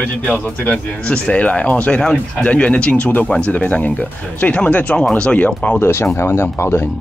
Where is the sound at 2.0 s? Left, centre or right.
Centre.